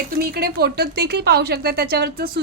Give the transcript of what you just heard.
तुम्ही इकडे फोटो देखील पाहू शकता त्याच्यावरचं.